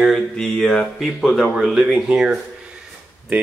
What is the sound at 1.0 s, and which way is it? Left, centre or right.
Speech, centre.